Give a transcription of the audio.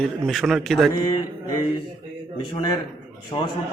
মিশনের কি দায়িত্ব? আমি এই মিশনের সহ।